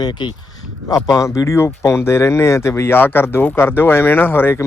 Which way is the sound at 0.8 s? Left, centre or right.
Left.